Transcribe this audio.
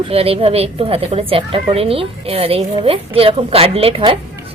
এবার এইভাবে একটু হাতে করে চ্যাপটা করে নিয়ে এবার এইভাবে যেরকম কাটলেট হয়।